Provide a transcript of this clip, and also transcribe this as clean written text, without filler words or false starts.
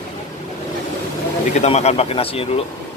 Jadi kita makan pakai nasinya dulu.